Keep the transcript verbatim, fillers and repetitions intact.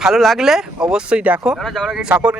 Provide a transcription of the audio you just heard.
ভালো লাগলে অবশ্যই দেখো, সাপোর্ট।